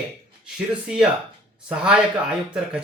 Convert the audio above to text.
ಶಿರಸಿಯ ಸಹಾಯಕ ಆಯುಕ್ತರ.